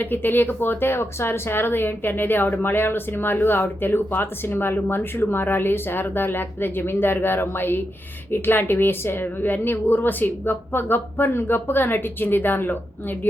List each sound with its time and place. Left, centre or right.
0.0 s speech: left